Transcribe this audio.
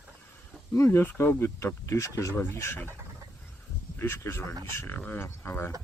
Ну, я сказав би так, трішки жвавіший. Трішки жвавіший, але.